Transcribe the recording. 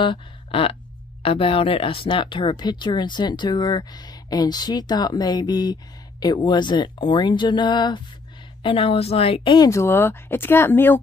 about it. I snapped her a picture and sent to her, and she thought maybe it wasn't orange enough. And I was like, Angela, it's got milk.